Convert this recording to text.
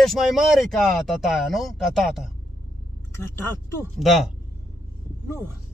Ești mai mare ca tataia, nu? Ca tata. Ca tatu? Da. Nu.